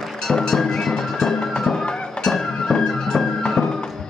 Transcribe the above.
(no speech)